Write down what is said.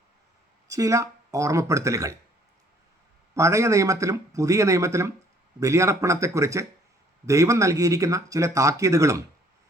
ചില ഓർമ്മപ്പെടുത്തലുകൾ. പഴയ നിയമത്തിലും പുതിയ നിയമത്തിലും ബലിയർപ്പണത്തെക്കുറിച്ച് ദൈവം നൽകിയിരിക്കുന്ന ചില താക്കീതുകളും.